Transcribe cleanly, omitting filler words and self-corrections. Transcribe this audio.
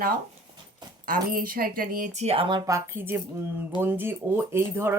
নাও, আমি এই শাড়িটা নিয়েছি। আমার পাখি যে বঞ্জি, ও এই ধরনের।